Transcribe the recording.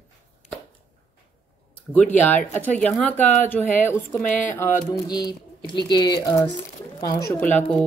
Good यार। अच्छा, यहाँ का जो है उसको मैं दूंगी इटली के पाव शोकोला को।